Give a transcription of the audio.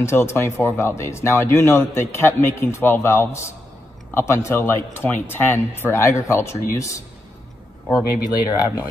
Until 24 valve days. Now I do know that they kept making 12 valves up until like 2010 for agriculture use, or maybe later, I have no